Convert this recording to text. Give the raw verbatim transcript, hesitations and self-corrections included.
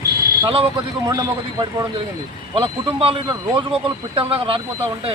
తల ఒక దిక్కు, మొండం ఒక దిక్కు పడిపోవడం జరిగింది. వాళ్ళ కుటుంబాలు ఇట్లా రోజుకొకరు పిట్టల్లాగా రాలిపోతూ ఉంటే.